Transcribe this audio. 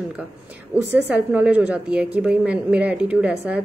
का, उससे self knowledge हो जाती है कि भाई मेरा एटीट्यूड ऐसा है।